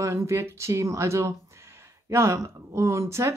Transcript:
Wirkteam. Also ja, und selbst